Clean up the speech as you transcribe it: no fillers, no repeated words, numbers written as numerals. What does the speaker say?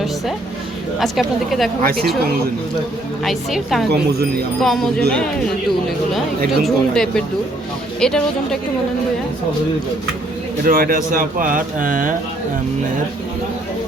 আসছে। আজকে আপনাদেরকে দেখাবো কিছু আইসির কম ওজনে। আইসির কম ওজনই আমরা কম ওজনের দুল, এগুলো একটু ঝুল একদম কম। টাইপের দুল। এটার ওজনটা একটু বলেন ভাইয়া। এটা ওইটা আছে আপনার।